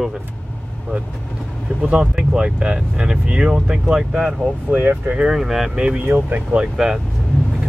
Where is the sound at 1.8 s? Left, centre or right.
Centre.